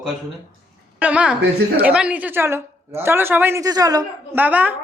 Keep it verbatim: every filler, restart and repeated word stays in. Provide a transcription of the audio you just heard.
শুনে। চলো মা, এবার নিচে চলো, চলো সবাই নিচে চলো। বাবা।